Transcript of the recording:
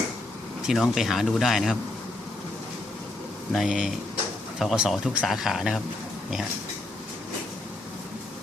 ที่น้องไปหาดูได้นะครับ ในธกสทุกสาขานะครับนี่ฮะ